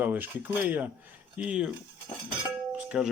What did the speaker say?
Залишки клея і, скажімо,